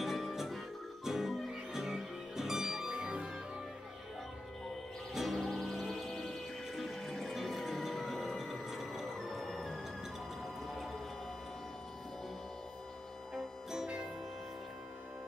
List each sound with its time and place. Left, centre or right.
0.0 s music: centre
5.1 s music: centre